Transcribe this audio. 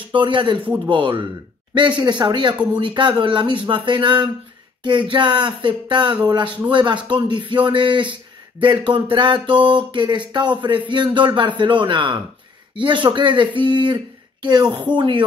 Historia del fútbol. Messi les habría comunicado en la misma cena que ya ha aceptado las nuevas condiciones del contrato que le está ofreciendo el Barcelona. Y eso quiere decir que en junio